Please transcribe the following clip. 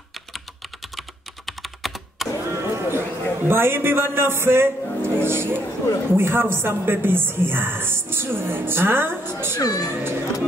Bayimbi bannaffe, we have some babies here. Huh?